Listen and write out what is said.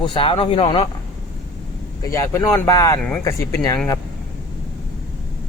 ผู้สาวเนาะพี่น้องเนาะ ก็อยากไปนอนบ้านมันก็สิเป็นหยังครับ